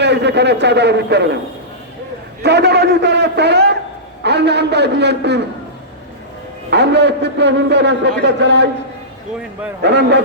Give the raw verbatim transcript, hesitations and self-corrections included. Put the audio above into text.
যেখানে চাঁদাবাজি করে না, চাঁদাবাজি করে তারা, আর নাম দেয় বিএনপি। আমরা তীব্র নিন্দা এবং প্রতিবাদ জানাই এবং।